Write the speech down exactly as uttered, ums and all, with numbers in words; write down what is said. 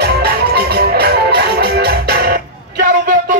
Quero ver todo.